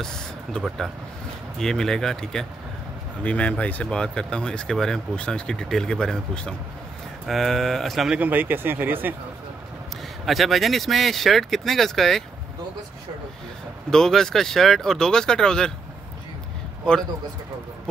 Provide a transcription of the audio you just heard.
दुपट्टा ये मिलेगा, ठीक है। अभी मैं भाई से बात करता हूँ, इसके बारे में पूछता हूँ, इसकी डिटेल के बारे में पूछता हूँ। अस्सलाम वालेकुम भाई, कैसे हैं, खैरियत से? अच्छा भाईजान, इसमें शर्ट कितने गज़ का है? 2 गज़ की शर्ट होती है सर। 2 गज़ का शर्ट और 2 गज़ का ट्राउज़र? जी, और 2 गज़ का ट्राउज़र।